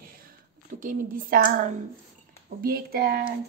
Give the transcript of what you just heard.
Këtu kemi disa objekte.